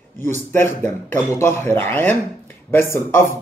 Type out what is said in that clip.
يستخدم كمطهر عام، بس الأفضل.